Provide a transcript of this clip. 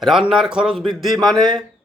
রান্নার খরচ বৃদ্ধি মানে?